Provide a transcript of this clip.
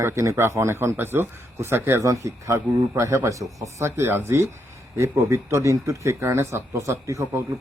কেনেকুৱা আসন এখন পাইছোঁ, সঁচাকৈ এজন শিক্ষাগুৰুৰ পৰাহে পাইছোঁ। সঁচাকৈ আজি এই পবিত্ৰ দিনটোত সেইকাৰণে ছাত্ৰ ছাত্ৰীসকল।